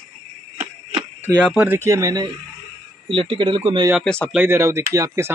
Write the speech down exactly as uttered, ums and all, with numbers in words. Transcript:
तो यहाँ पर देखिए मैंने इलेक्ट्रिक केटल को मैं यहाँ पे सप्लाई दे रहा हूँ। देखिए आपके सामने।